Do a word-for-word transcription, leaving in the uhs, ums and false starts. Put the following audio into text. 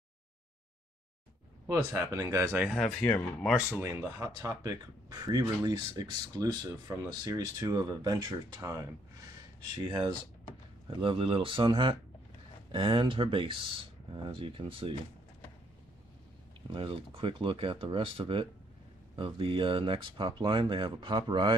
What's happening, guys? I have here Marceline, the Hot Topic pre-release exclusive from the Series two of Adventure Time. She has a lovely little sun hat and her base, as you can see. And there's a quick look at the rest of it, of the uh, next pop line. They have a Pop Ride.